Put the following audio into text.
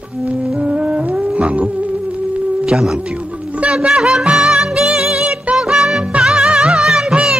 मांगो, क्या मांगती हो? सुबह मांगी तो गम का।